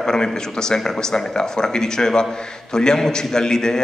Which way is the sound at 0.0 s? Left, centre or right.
Centre.